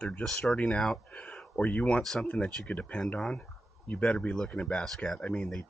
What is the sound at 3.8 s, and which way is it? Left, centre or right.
Speech, left.